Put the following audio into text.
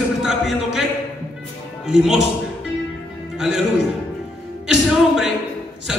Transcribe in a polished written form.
Hombre estaba pidiendo ¿qué? Limosna. Aleluya. Ese hombre.